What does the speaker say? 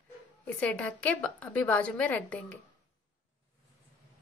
इसे ढक के अभी बाजू में रख देंगे।